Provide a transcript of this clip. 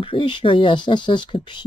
Pretty sure, yes, that says